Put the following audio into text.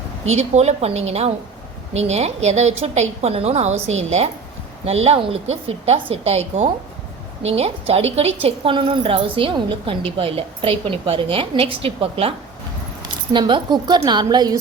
இது போல் பண்ணிங்கன்னா நீங்கள் எதை வச்சும் டைட் பண்ணணும்னு அவசியம் இல்லை. நல்லா உங்களுக்கு ஃபிட்டாக செட் ஆகிக்கும். நீங்கள் அடிக்கடி செக் பண்ணணுன்ற அவசியம் உங்களுக்கு கண்டிப்பாக இல்லை. ட்ரை பண்ணி பாருங்கள். நெக்ஸ்ட் டிப் பார்க்கலாம். நம்ம குக்கர் நார்மலாக யூஸ்